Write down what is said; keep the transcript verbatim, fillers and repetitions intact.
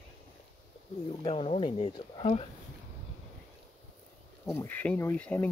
What are going on in there, Zabala? All machinery's hanging.